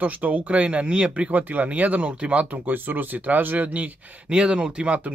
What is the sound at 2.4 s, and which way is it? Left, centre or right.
Speech, right.